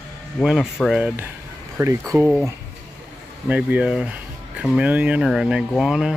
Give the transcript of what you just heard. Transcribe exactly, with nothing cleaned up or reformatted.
Winifred, pretty cool. Maybe a chameleon or an iguana.